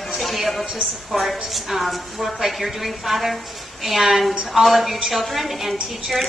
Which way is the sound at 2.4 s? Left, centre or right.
Centre.